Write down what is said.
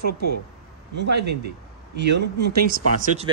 Falou, pô, não vai vender. E eu não tenho espaço. Se eu tiver